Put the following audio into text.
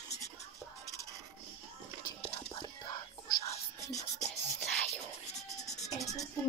У тебя бардак ужасный на столе. Знаю.